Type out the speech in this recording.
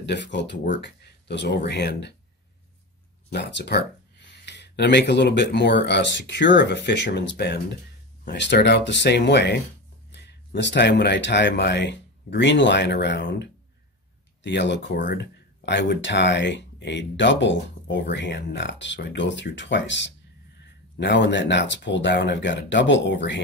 Difficult to work those overhand knots apart. And I make a little bit more secure of a fisherman's bend. I start out the same way. This time when I tie my green line around the yellow cord, I would tie a double overhand knot. So I'd go through twice. Now when that knot's pulled down, I've got a double overhand.